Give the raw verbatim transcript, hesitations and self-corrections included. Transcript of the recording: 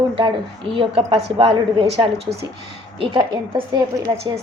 ఉంటాడు. ఈ యొక్క పసిబాలుడి వేషాలు చూసి ఇక ఎంతసేపు ఇలా చేస్తాడు.